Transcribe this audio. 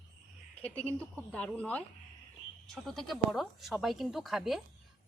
খেতে কিন্তু খুব দারুণ হয়, ছোট থেকে বড় সবাই কিন্তু খাবে।